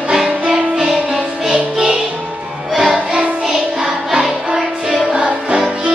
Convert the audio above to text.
When they're finished baking, we'll just take a bite or two of cookies.